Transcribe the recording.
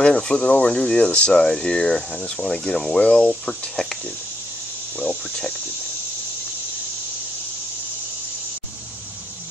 Go ahead and flip it over and do the other side here. I just want to get them well protected. Well protected.